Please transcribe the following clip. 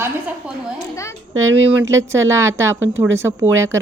तर मी म्हटलं चला आता आपण थोडंसं पोळ्या.